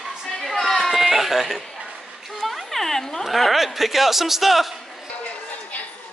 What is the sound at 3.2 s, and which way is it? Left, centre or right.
A man's voice, centre.